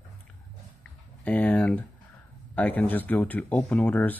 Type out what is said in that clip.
And I can just go to open orders.